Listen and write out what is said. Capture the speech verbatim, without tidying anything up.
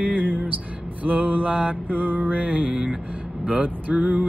Flow like the rain, but through